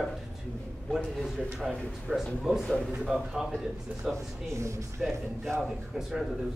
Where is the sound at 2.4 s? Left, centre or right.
Centre.